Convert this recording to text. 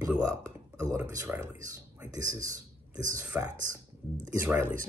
Blew up a lot of Israelis. Like this is facts. Israelis.